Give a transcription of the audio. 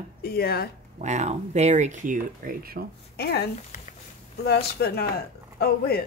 Yeah. Wow. Very cute, Rachel. And last but not... Oh, wait.